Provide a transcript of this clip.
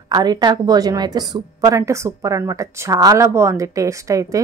అరిటాకు భోజనం అయితే సూపర్ అంటే సూపర్ అనమాట. చాలా బాగుంది టేస్ట్ అయితే.